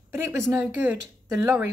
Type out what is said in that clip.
But it was no good. The lorry